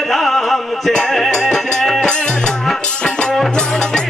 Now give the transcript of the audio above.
राम जय जय राम। बोलो।